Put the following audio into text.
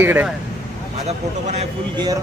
इकडे. माझा फोटो पण आहे फुल गिअर.